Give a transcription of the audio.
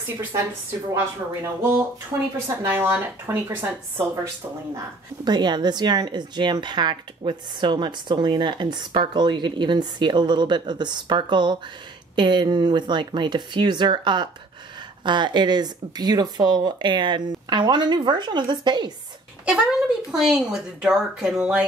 60% superwash merino wool, 20% nylon, 20% silver stellina. But yeah, this yarn is jam-packed with so much stellina and sparkle. You could even see a little bit of the sparkle in with like my diffuser up. It is beautiful, and I want a new version of this base. If I'm going to be playing with dark and light